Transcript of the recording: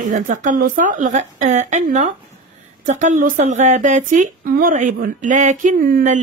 إذا أن تقلص الغابات مرعب، لكن.